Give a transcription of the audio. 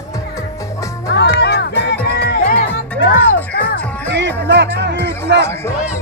Kidlat! Kidlat!